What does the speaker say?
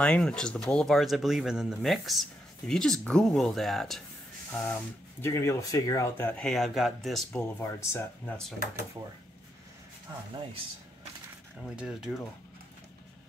Which is the Boulevards, I believe, and then the mix. If you just Google that, you're going to be able to figure out that, hey, I've got this Boulevard set, and that's what I'm looking for. Oh, nice. I only did a doodle.